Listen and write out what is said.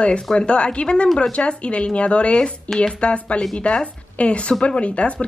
De descuento. Aquí venden brochas y delineadores y estas paletitas súper bonitas.